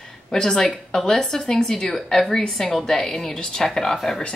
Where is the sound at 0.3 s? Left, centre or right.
Centre.